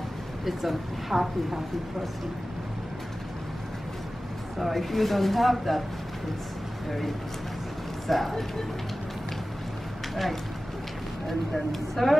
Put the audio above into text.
It's a happy, happy person. So if you don't have that, it's very sad. Right. And then third.